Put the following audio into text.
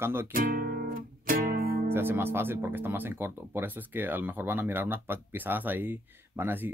Tocando aquí se hace más fácil porque está más en corto. Por eso es que a lo mejor van a mirar unas pisadas ahí, van a decir,